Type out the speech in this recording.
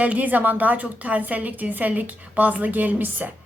Geldiği zaman daha çok tensellik, cinsellik bazlı gelmişse.